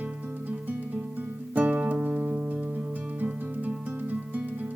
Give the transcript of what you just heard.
(no speech)